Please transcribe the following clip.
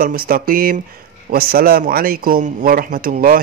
Mustaqim. Wassalamualaikum warahmatullahi.